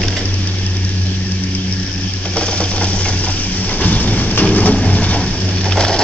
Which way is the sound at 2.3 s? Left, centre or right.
Left.